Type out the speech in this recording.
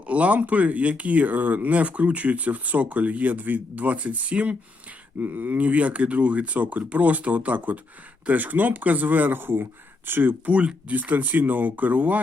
Лампи, які не вкручуються в цоколь Е27, ні в який другий цоколь. Просто отак от теж кнопка зверху, чи пульт дистанційного керування.